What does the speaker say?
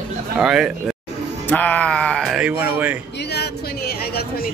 All right. Ah, he went away. You got 28, I got 20.